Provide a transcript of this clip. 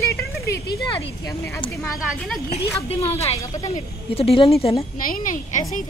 Letter मैं देती जा रही थी, अब दिमाग आ गया ना, गिरी, अब दिमाग आएगा पता मेरे को। ये तो ढीला नहीं था ना? नहीं नहीं, ऐसे ही।